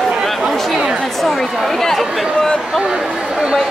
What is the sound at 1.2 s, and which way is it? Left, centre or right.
Speech, centre.